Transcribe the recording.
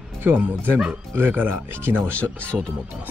今日はもう全部上から引き直そうと思ってます。